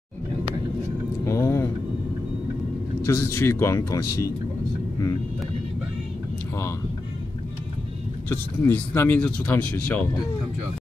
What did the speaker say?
哦，就是去广西。去广西，待一个礼拜。哇，就是你那边就住他们学校了吗？对，他们学校。